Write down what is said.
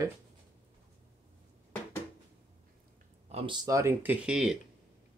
I'm starting to heat.